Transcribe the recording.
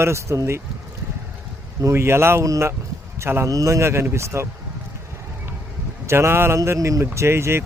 వస్తుంది. నువ్వు ఎలా ఉన్నా చాలా అందంగా కనిపిస్తావు. జనాలందరూ నిన్ను జై జై.